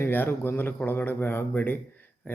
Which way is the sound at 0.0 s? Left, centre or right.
Left.